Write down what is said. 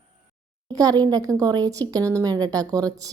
ഈ കറി ഉണ്ടാക്കാൻ കുറേ ചിക്കനൊന്നും വേണ്ട കേട്ടോ, കുറച്ച്.